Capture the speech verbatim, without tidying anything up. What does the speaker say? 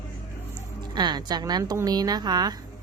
อ่า จากนั้นตรงนี้นะคะ